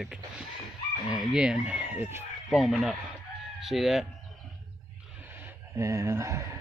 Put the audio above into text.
And again, it's foaming up. See that? And